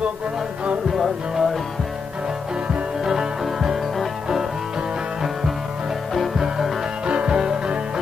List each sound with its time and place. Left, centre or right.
0.9 s music: centre
3.1 s music: centre
6.1 s music: centre
7.1 s music: right
7.3 s music: centre